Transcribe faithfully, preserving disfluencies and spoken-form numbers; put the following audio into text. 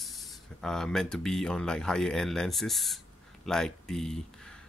Uh, meant to be on like higher end lenses, like the